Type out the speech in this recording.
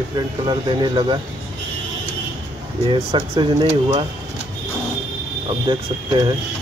Different colour देने लगा। ये सक्सेस नहीं हुआ, अब देख सकते हैं।